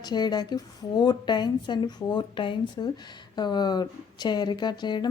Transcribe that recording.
చేయడానికి 4 times and 4 times record చేయడం.